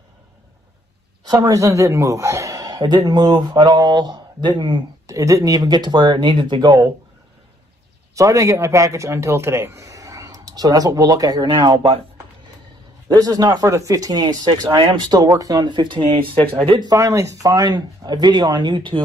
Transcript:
For some reason it didn't move. It didn't move at all. It didn't even get to where it needed to go. So I didn't get my package until today. So that's what we'll look at here now. But this is not for the 1586. I am still working on the 1586. I did finally find a video on YouTube.